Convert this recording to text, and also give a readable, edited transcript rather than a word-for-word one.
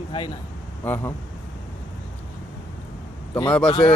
થાય ના. હા હા તમારા પાસે.